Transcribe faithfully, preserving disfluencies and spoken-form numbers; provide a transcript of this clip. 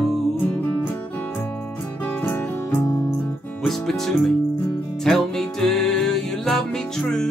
Whisper to me, tell me, do you love me true?